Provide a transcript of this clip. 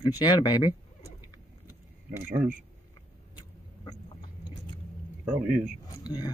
And she had a baby. That was hers. Probably is. Yeah.